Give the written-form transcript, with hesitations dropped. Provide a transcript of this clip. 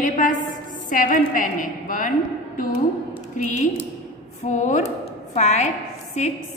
मेरे पास 7 पेन है, 1 2 3 4 5 6।